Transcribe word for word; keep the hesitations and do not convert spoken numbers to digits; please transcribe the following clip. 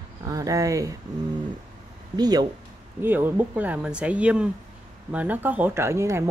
À, đây, ví dụ ví dụ bút là mình sẽ zoom mà nó có hỗ trợ như này.